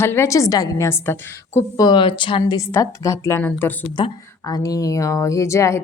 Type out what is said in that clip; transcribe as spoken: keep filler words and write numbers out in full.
हलव्याचेच दागिने असतात, खूप छान दिसतात घातल्यानंतरसुद्धा. आणि हे जे आहे.